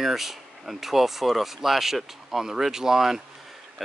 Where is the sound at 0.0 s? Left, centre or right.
Centre.